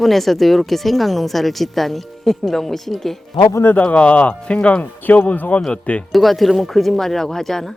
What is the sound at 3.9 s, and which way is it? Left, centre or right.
Speech, left.